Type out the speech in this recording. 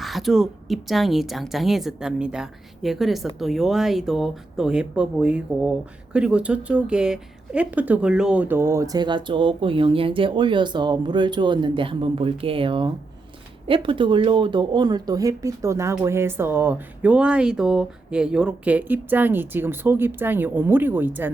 아주 잎장이 짱짱해졌답니다. 예, 그래서 또 요 아이도 또 예뻐 보이고, 그리고 저쪽에 애프터 글로우도 제가 조금 영양제 올려서 물을 주었는데 한번 볼게요. 애프터 글로우도 오늘 또 햇빛도 나고 해서 요 아이도 예, 요렇게 잎장이 지금 속 잎장이 오므리고 있잖아요.